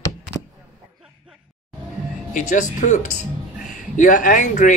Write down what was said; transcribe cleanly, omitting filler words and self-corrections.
It just pooped. You're angry.